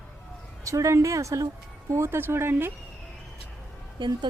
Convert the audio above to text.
చూడండి అసలు పూత చూడండి ఎంత.